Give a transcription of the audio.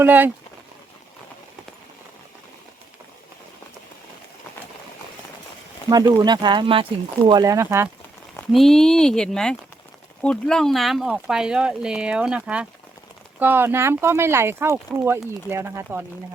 เลย มาดูนะคะ มาถึงครัวแล้วนะคะ นี่เห็นไหม ขุดร่องน้ำออกไปแล้วนะคะ ก็น้ำก็ไม่ไหลเข้าครัวอีกแล้วนะคะ ตอนนี้นะคะ